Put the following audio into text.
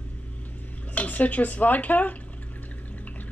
Some citrus vodka.